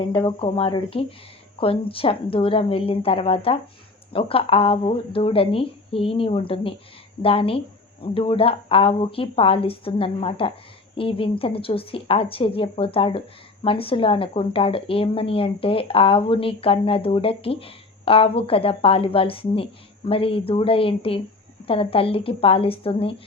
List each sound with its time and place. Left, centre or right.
0.0 s a woman's voice: left